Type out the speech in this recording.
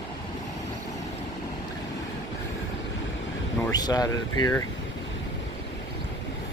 North side of the pier.